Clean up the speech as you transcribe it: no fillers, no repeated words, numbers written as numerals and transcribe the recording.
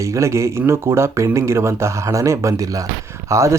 ಇನ್ನೂ ಕೂಡ ಪೆಂಡಿಂಗ್ ಇರುವಂತಹ ಹಣನೇ ಬಂದಿಲ್ಲ. ಆದಷ್ಟು.